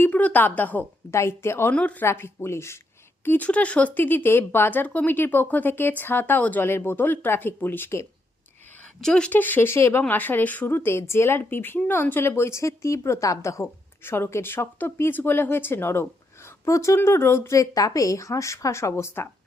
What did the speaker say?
তীব্র তাপদাহ, দায়িত্বে অনড় ট্রাফিক পুলিশ। কিছুটা স্বস্তি দিতে বাজার কমিটির পক্ষ থেকে ছাতা ও জলের বোতল ট্রাফিক পুলিশকে। জ্যৈষ্ঠের শেষে এবং আষাঢ়ের শুরুতে জেলার বিভিন্ন অঞ্চলে বইছে তীব্র তাপদাহ। সড়কের শক্ত পিচ গলে হয়েছে নরম। প্রচণ্ড রৌদ্রের তাপে হাঁসফাঁস অবস্থা।